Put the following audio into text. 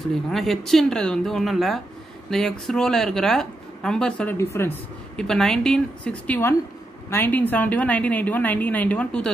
சொல்லியிருக்காங்க. ஹெச்ன்றது வந்து ஒன்றும் இல்லை, இந்த எக்ஸ் ரோவில் இருக்கிற நம்பர்ஸோட டிஃப்ரென்ஸ். இப்போ 1961, 1971, 1981, 1991, 2000.